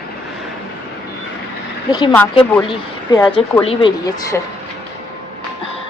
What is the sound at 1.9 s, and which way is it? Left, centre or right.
Speech, centre.